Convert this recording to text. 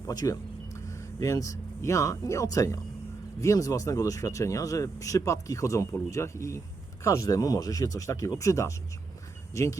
Płaciłem. Więc ja nie oceniam. Wiem z własnego doświadczenia, że przypadki chodzą po ludziach i każdemu może się coś takiego przydarzyć. Dzięki.